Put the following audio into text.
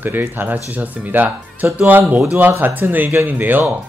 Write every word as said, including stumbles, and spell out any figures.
글을 달아주셨습니다. 저 또한 모두와 같은 의견인데요.